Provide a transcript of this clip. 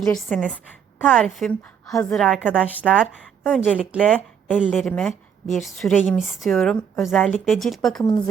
Tarifim hazır arkadaşlar. Öncelikle ellerime bir süreyim istiyorum. Özellikle cilt bakımınızı